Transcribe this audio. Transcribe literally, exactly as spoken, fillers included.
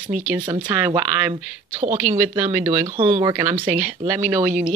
Sneak in some time where I'm talking with them and doing homework, and I'm saying, let me know when you need